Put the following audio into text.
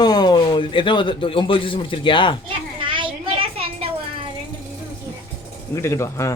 எத்தனை 9 ஜூஸ் முடிச்சிருக்கியா? நான் இப்பதான் சேர்ந்த ரெண்டு ஜூஸ் முடிச்சிருக்கேன். இங்கிட்டு இங்கிட்டு வா. ஆ.